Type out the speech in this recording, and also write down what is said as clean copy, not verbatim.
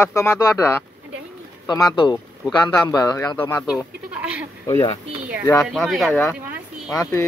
Tomato ada? Ada ini. Tomato, bukan sambal, yang tomato. Itu Kak. Oh ya. Iya. Ya, makasih Kak ya. Terima kasih. Makasih.